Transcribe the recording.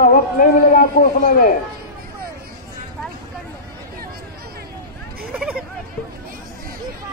वक्त नहीं मिलेगा आपको उस समय में।